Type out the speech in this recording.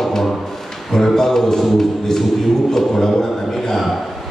Con el pago de sus tributos colaboran también a